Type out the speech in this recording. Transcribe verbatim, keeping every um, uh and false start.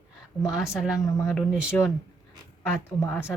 Umaasa lang ng mga donasyon at umaasa.